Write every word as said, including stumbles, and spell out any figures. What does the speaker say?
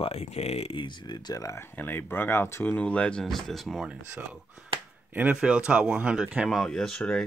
A K A Easy the Jedi. And they brought out two new legends this morning. So N F L Top one hundred came out yesterday.